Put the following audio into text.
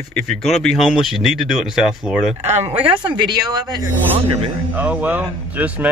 If you're going to be homeless, you need to do it in South Florida. We got some video of it. What's going on here, man? Oh, well, just